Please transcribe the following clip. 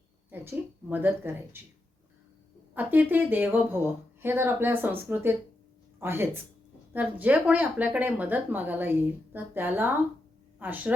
त्याची मदत करायची. अतिथी देवो भव हे तर आपल्या संस्कृतीत आहेच. तर जे कोणी आपल्याकडे मदत मागायला येईल तर त्याला आश्रय.